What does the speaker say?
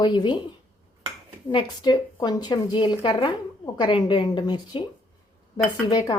ఇవి. నెక్స్ట్ కొంచెం జీలకర్ర, ఒక 2 ఎండుమిర్చి, బస్ ఇవే.